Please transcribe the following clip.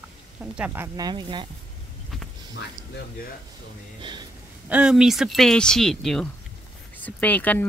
ต้องจับอาบน้ำอีกแล้ว หมัดเริ่มเยอะตรงนี้ เออ มีสเปรย์ฉีดอยู่ สเปรย์กัน